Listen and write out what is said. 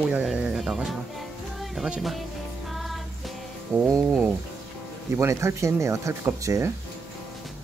야야야야, 나가지마, 나가지마. 오, 이번에 탈피했네요. 탈피 껍질.